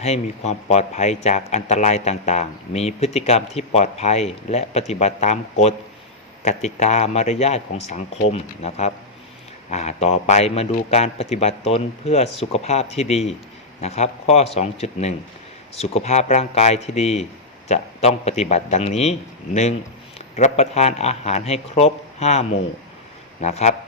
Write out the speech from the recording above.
ให้มีความปลอดภัยจากอันตรายต่างๆ มีพฤติกรรมที่ปลอดภัยและปฏิบัติตามกฎ กติกามารยาทของสังคมนะครับ ต่อไปมาดูการปฏิบัติตนเพื่อสุขภาพที่ดีนะครับ ข้อ 2.1 สุขภาพร่างกายที่ดีจะต้องปฏิบัติดังนี้ 1. รับประทานอาหารให้ครบ 5 หมู่ นะครับ